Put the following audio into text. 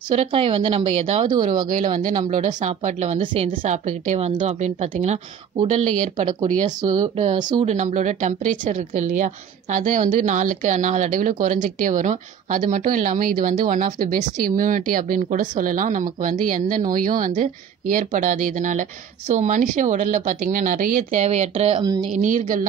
சுரக்காயை வந்து நம்ம ஏதாவது ஒரு வகையில் வந்து நம்மளோட சாப்பாட்டில் வந்து சேர்ந்து சாப்பிட்டுக்கிட்டே வந்தோம் அப்படின்னு பார்த்தீங்கன்னா உடலில் ஏற்படக்கூடிய சூடு, நம்மளோட டெம்பரேச்சர் இருக்குது இல்லையா, அது வந்து நாளுக்கு நாளடைவில் குறைஞ்சிக்கிட்டே வரும். அது மட்டும் இல்லாமல் இது வந்து one of the best immunity அப்படின்னு கூட சொல்லலாம். நமக்கு வந்து எந்த நோயும் வந்து ஏற்படாது இதனால். ஸோ மனுஷ உடலில் பார்த்திங்கன்னா நிறைய தேவையற்ற நீர்கள்லாம்.